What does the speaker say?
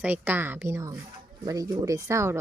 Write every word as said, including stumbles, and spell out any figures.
ใส่กาพี่น้องบ่ได้อยู่ได้เซาดอก